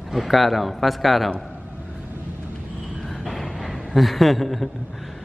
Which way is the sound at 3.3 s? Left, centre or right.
Centre.